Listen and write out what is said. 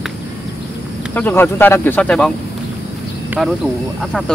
Trong trường hợp chúng ta đang kiểm soát trái bóng và đối thủ áp sát tới.